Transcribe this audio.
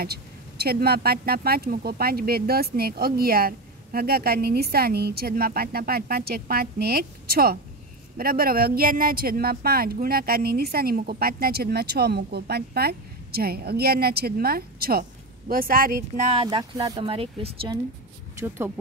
છેદમાં 5ના 5 મૂકો, 5 2 10 ને 1 11, ભાગાકારની નિશાની, છેદમાં 5ના 5, 5 1 5 ને 1 6, બરાબર. હવે 11ના છેદમાં 5, ગુણાકારની નિશાની મૂકો, 5ના છેદમાં 6 મૂકો, 5 5 જાય, 11ના છેદમાં 6. બસ આ રીતના દાખલા તમારે ક્વેશ્ચન ચોથો.